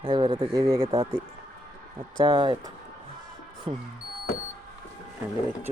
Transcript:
അതേപോലത്തെ ചെവിയൊക്കെ താത്തി അച്ചാ വണ്ടി വെച്ചു.